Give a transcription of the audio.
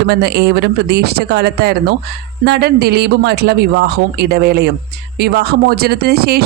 എത്തുമെന്ന് ഏവരും പ്രതീക്ഷിച്ച കാലത്തായിരുന്നു നടൻ ദിലീപുമായിട്ടുള്ള വിവാഹവും ഇടവേളയും. വിവാഹമോചനത്തിന് ശേഷം.